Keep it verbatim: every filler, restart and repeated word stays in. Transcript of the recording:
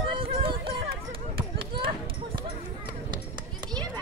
Hızlı.